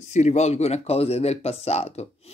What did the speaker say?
Si rivolgono a cose del passato.